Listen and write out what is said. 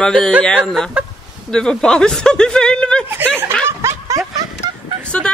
Vi igen. Du får pausa nu för helvete. Så där.